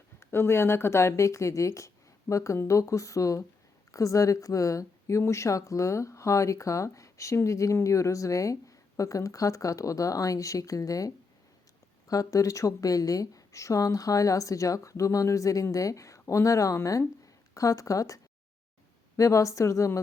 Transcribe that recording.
Ilıyana kadar bekledik. Bakın dokusu, kızarıklığı, yumuşaklığı harika. Şimdi dilimliyoruz ve bakın kat kat o da aynı şekilde. Katları çok belli. Şu an hala sıcak, duman üzerinde. Ona rağmen kat kat ve bastırdığımız.